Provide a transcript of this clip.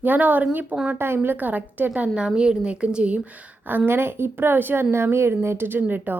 ഞാൻ ഉറങ്ങി പോണ ടൈമിൽ കറക്റ്റായിട്ട് അന്നാമി എഴുന്നേക്കും ചെയ്യും. അങ്ങനെ ഇപ്രാവശ്യം അന്നാമി എഴുന്നേറ്റിട്ടുണ്ട് കേട്ടോ.